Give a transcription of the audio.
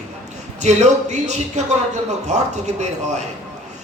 যে লোক দিন শিক্ষা করার জন্য ঘর থেকে বের হয়।